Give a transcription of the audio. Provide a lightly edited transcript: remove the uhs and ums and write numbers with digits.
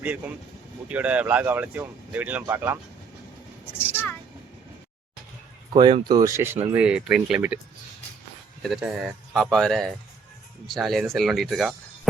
எப்படி இருக்கும் ஊட்டியோட விளாக் அவ்வளோத்தையும் இந்த வீடியோவில் நம்ம பார்க்கலாம். கோயம்புத்தூர் ஸ்டேஷன்லேருந்து ட்ரெயின் கிளம்பிட்டு கிட்டத்தட்ட பாப்பா வேறு ஜாலியாக இருந்து செல் நோண்டிட்டு இருக்கா.